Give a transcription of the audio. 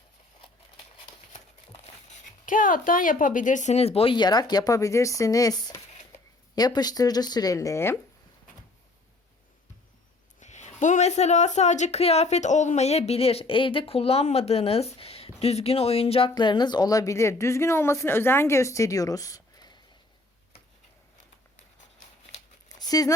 Kağıttan yapabilirsiniz, boyayarak yapabilirsiniz. Yapıştırıcı sürelim. Bu mesela sadece kıyafet olmayabilir. Evde kullanmadığınız düzgün oyuncaklarınız olabilir. Düzgün olmasına özen gösteriyoruz. Siz